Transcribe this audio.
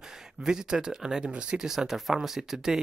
Visited an Edinburgh city centre pharmacy today.